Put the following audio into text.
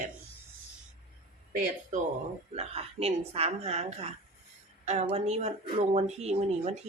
82 นะคะ เน้นสามหางค่ะ วันนี้วันลงวันที่ วันนี้วันที่